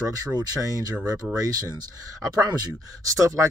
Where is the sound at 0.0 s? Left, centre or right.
Right.